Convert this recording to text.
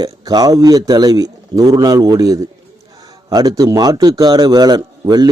காவிய தலைவி 100 நாள் ஓடியது. அடுத்து மாட்டுக்கார வேலன் வெள்ளி.